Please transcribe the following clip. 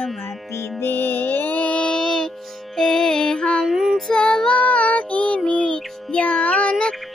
दे। हे हंसवाहिनी ज्ञान।